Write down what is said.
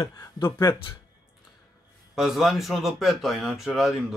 Do 5. Pa zvanično do 5, a inače radim do